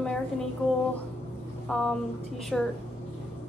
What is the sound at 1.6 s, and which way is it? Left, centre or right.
Speech, centre.